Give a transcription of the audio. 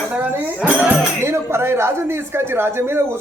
కానీ నేను పరాయి రాజుని తీసుకొచ్చి రాజ్యం మీద.